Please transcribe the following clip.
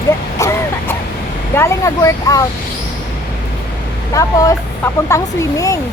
Galing nag-workout. Tapos, papuntang swimming.